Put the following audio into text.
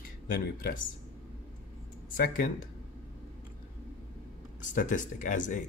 Then we press second statistic as a.